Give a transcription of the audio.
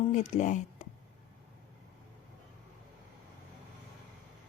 घेतले आहेत.